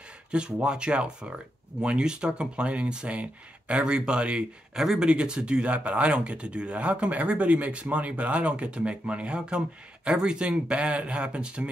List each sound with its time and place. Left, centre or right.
0.3 s speech: centre